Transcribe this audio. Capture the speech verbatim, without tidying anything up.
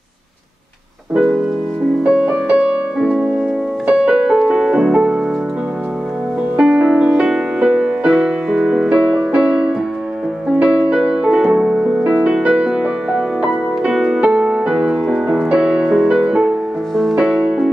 (no speech)